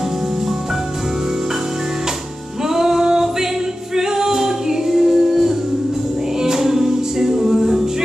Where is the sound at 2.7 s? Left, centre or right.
Centre.